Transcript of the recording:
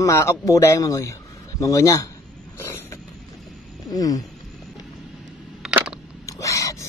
Mà ốc bươu đen mọi người. Mọi người nha.